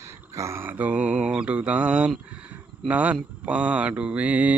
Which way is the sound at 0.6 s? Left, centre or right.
Right.